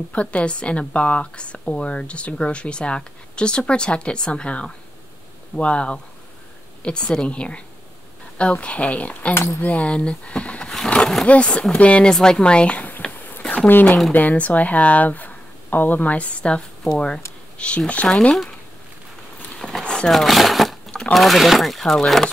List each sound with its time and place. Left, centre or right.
0.1 s speech: left
9.3 s speech: left
9.6 s speech: left
12.1 s speech: centre
13.3 s a sound: left
13.7 s speech: left
18.0 s speech: centre
19.8 s a sound: centre
20.1 s speech: centre